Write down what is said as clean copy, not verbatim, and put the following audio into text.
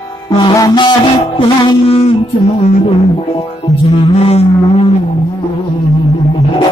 আমার।